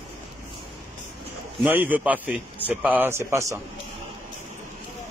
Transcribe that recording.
Non, il veut pas faire. C'est pas ça.